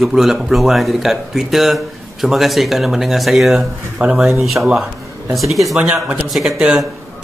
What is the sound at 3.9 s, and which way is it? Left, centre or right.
Speech, centre.